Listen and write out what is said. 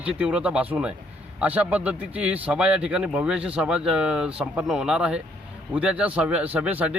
तीव्रता भासू नये अशा पद्धतीची ही सभा या ठिकाणी भव्य अशी सभा संपन्न होणार आहे. उद्याच्या सभेसाठी.